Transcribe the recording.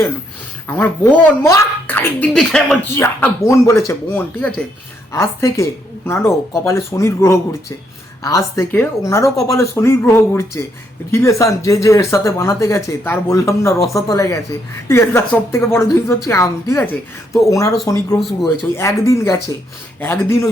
আমার বোন, মা কালির দিক দেখে বলছি, আমার বোন বলেছে, বোন, ঠিক আছে। আজ থেকে ওনারও কপালে শনির গ্রহ ঘুরছে, আজ থেকে ওনারও কপালে শনির গ্রহ ঘুরছে। রিলেশান যে যে এর সাথে বানাতে গেছে, তার বললাম না রসাতলে গেছে, ঠিক আছে। তার সব থেকে বড় জিনিস হচ্ছে আমি, ঠিক আছে। তো ওনারও শনি গ্রহ শুরু হয়েছে, ওই একদিন গেছে, একদিন ওই।